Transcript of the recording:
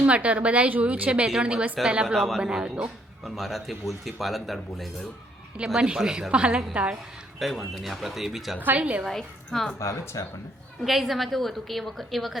મટર બધાએ જોયું છે, 2-3 દિવસ પહેલા બ્લોગ બનાવ્યો હતો. પણ મારાથી ભૂલથી પાલક દાળ બોલાઈ ગયું. આજે એટલે બની ગઈ પાલક દાળ. પાલક દાળ. કઈ વાંધો નહીં, આપણે તો એ બી ચાલશે. ખાઈ લેવાય, હા. ભાવે જ છે આપણને. ગાઈઝ, એમાં કેવું હતું કે એ વખત.